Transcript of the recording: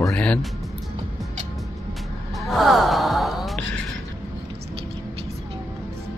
Forehead.